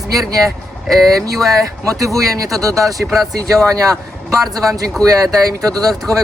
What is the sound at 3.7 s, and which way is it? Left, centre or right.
Speech, right.